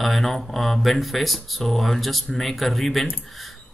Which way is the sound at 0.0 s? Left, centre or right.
Centre.